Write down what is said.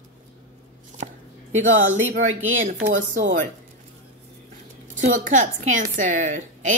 You go a Libra again, the Four of Swords. Two of Cups, Cancer. Eight.